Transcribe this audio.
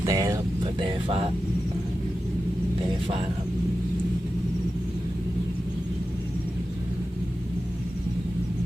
แต่ครับแต่ฟ้า แต่ฟ้าครับ